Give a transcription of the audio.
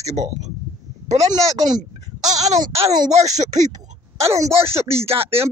Basketball. But I'm not going to, I don't worship people. I don't worship these goddamn.